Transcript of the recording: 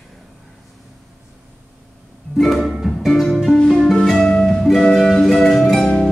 (no speech)